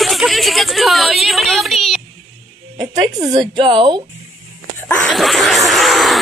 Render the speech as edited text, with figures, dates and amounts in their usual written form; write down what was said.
I think this is a joke.